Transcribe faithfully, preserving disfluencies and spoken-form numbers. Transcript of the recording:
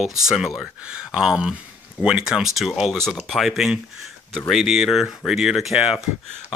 Similar. Um, when it comes to all this other piping, the radiator, radiator cap,